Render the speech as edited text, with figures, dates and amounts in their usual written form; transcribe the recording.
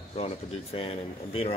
Growing up a Duke fan and being around.